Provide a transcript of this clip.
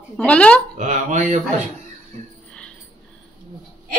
বলো। আমার।